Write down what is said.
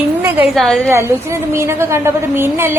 പിന്നെ ഗൈസ് അതിൽ അല്ലൂച്ചിന് ഇത് മീനൊക്കെ കണ്ടപ്പോൾ ഇത് മീനല്ലേ.